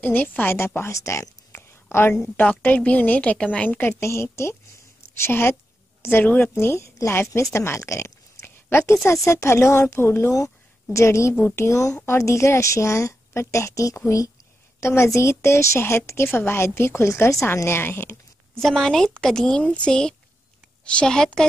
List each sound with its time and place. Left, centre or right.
0.0 s a woman's voice: left
0.6 s a woman's voice: left
0.9 s speech: left
1.5 s a sound: left
2.6 s a woman's voice: left
8.4 s a woman's voice: left
10.3 s a woman's voice: left
14.8 s a woman's voice: left
17.6 s a woman's voice: left
18.5 s a woman's voice: centre